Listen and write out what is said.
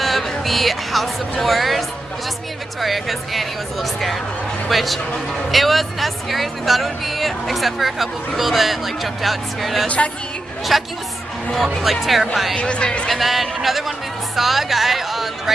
Of the House of Horrors. It was just me and Victoria because Annie was a little scared, which it wasn't as scary as we thought it would be, except for a couple of people that like jumped out and scared us. Chucky was more like terrifying. He was very scary. And then another one, we saw a guy on the right.